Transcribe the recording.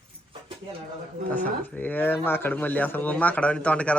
असं हे माकड म्हणले असं माकडाने तोंड करा.